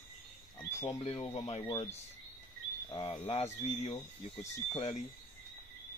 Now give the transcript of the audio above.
I'm fumbling over my words. Last video, you could see clearly.